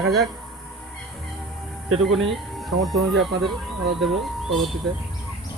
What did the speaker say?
দেখা যাক, যেটুকুনি সামর্থ্য অনুযায়ী আপনাদের আমরা দেবো পরবর্তীতে।